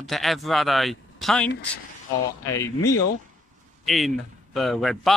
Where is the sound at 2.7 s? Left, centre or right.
Left.